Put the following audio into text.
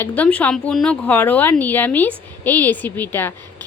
একদম সম্পূর্ণ ঘরোয়া নিরামিষ এই রেসিপিটা।